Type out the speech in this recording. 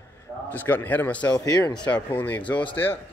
Just gotten ahead of myself here and started pulling the exhaust out.